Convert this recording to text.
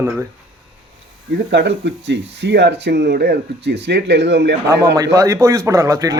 என்னது? இது கடல் குச்சி, சி ஆர்ச்சினுடைய அது குச்சி. ஸ்லேட்டில் எழுதுவோம் இல்லையா? ஆமாம் ஆமாம். இப்போ யூஸ் பண்ணுறாங்களா ஸ்ட்ரீட்ல?